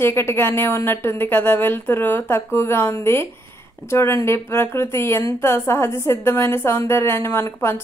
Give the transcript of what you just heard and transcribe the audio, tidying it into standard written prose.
చీకటిగానే ఉన్నట్టుంది కదా, వెలుతురు తక్కువగా ఉంది. చూడండి, ప్రకృతి ఎంత సహజ సిద్ధమైన సౌందర్యాన్ని మనకు.